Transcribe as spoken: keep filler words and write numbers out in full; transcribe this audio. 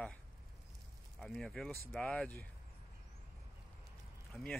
A minha velocidade, a minha